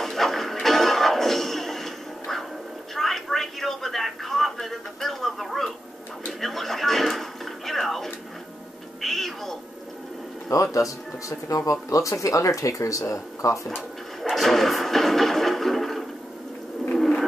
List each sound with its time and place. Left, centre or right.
0.0 s music: centre
2.9 s a sound: centre
6.4 s television: centre
9.0 s cat: centre
10.5 s speech: left
14.2 s a sound: centre